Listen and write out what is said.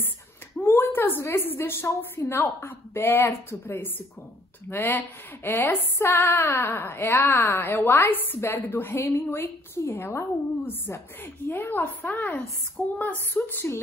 Muitas vezes deixar um final aberto para esse conto, né? Essa é o iceberg do Hemingway que ela usa. E ela faz com uma sutileza.